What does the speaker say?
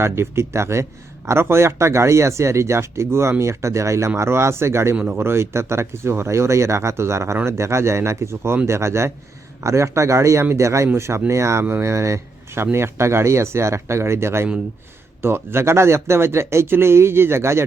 ডিউটিত থাকে। আরো কয়েকটা গাড়ি আছে আর জাস্ট এগুলো আমি একটা দেখাইলাম। আরো আছে গাড়ি মনে করো, এটা তারা কিছু হরাই হরাই রাখা, তো যার কারণে দেখা যায় না, কিছু কম দেখা যায়। আরো একটা গাড়ি আমি দেখাইমু সামনে, মানে সামনে একটা গাড়ি আছে আর একটা গাড়ি দেখাইমু। তো জায়গাটা দেখতে পাইতে অ্যাকচুয়ালি এই যে জায়গা।